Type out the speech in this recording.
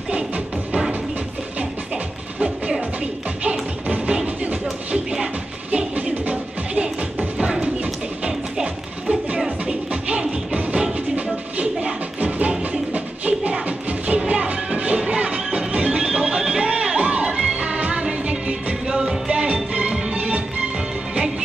Dandy, my music and step with girls be handy. Yankee Doodle, keep it up. Yankee Doodle, dandy. My music and step with the girls be handy. Yankee Doodle, keep it up. Yankee Doodle, keep it up. Keep it up. Keep it up. Here we go again. I'm a Yankee Doodle dandy. Yankee.